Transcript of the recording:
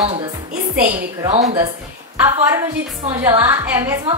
Ondas e sem micro-ondas, a forma de descongelar é a mesma.